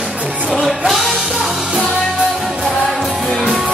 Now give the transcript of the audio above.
So I got some time and I.